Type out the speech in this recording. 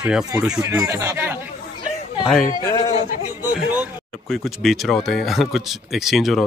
तो यहाँ photo shoot भी होते हैं। हाय। जब कोई कुछ बेच रहा होता है या कुछ एक्सचेंज हो रहा।